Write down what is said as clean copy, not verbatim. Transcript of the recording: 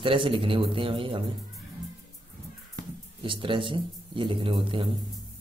तरह से लिखने होते हैं भाई हमें, इस तरह से ये लिखने होते हैं हमें।